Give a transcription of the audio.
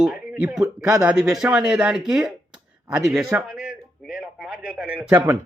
ఇప్పుడు కాదు, అది విషం అనేదానికి అది విషం. నేను ఒక మాట చెప్తాను. చెప్పండి.